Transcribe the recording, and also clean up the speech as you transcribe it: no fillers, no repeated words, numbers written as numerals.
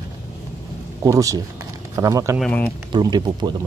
Kurus ya, karena kan memang belum dipupuk teman.